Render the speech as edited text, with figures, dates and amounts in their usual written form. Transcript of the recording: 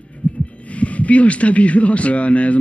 Bilo šta bilo šta. Ja ne znam.